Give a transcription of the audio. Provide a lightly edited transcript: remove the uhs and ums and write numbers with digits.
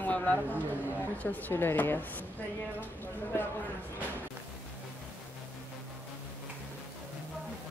Muchas chulerías.